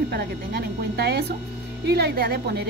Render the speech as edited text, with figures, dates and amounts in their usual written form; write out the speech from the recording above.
Para que tengan en cuenta eso. Y la idea de poner